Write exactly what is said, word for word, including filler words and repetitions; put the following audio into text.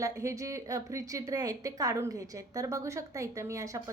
हे जी फ्रीजची ट्रे आहेत ते काढून घ्यायचे आहेत. तर बघू शकता इथं मी अशा.